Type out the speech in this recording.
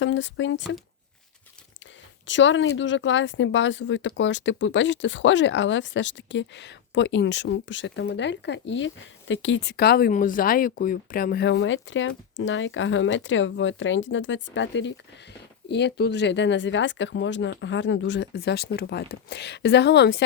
Там на спинці. Чорний дуже класний, базовий також, типу, бачите, схожий, але все ж таки по-іншому пошита моделька. І такий цікавий мозаїкою, прям геометрія Nike, а геометрія в тренді на 25 рік. І тут вже йде на зав'язках, можна гарно дуже зашнурувати. Загалом вся